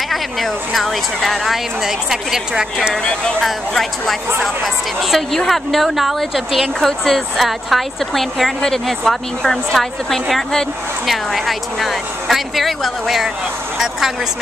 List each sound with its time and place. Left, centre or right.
0.1 s speech: centre
3.0 s speech: centre
3.7 s speech: centre
11.1 s speech: centre